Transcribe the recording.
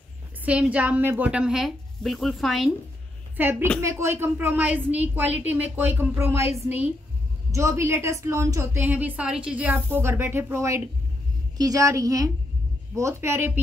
Same जाम में bottom है, बिल्कुल फाइन। फैब्रिक में कोई कंप्रोमाइज नहीं, क्वालिटी में कोई कंप्रोमाइज नहीं। जो भी लेटेस्ट लॉन्च होते हैं भी सारी चीजें आपको घर बैठे प्रोवाइड की जा रही हैं। बहुत प्यारे।